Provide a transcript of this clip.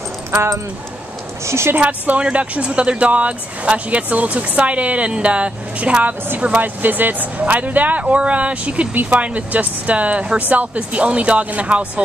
She should have slow introductions with other dogs. She gets a little too excited and should have supervised visits. Either that or she could be fine with just herself as the only dog in the household.